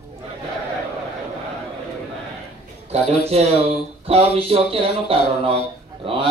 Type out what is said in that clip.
Kadoteu, ka aomisio kere nuka aronok,